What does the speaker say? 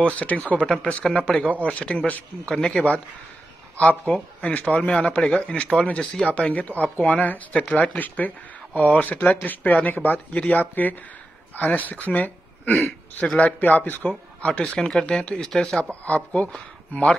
Settings को button press करना पड़ेगा और सेटिंग प्रेस करने के बाद आपको इंस्टॉल में आना पड़ेगा। इंस्टॉल में जैसे ही आप आएंगे तो आपको आना है सैटेलाइट लिस्ट पे, और सैटेलाइट लिस्ट पे आने के बाद यदि आपके NS6 में सैटेलाइट पे आप इसको ऑटो स्कैन करते हैं तो इस तरह से आपको मार्क।